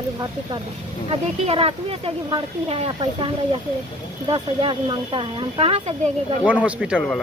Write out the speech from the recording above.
भर्ती कर दे। और देखिए रात से भी भर्ती है या पैसा हमरा जैसे 10,000 मांगता है, हम कहाँ से देंगे? कौन हॉस्पिटल वाला?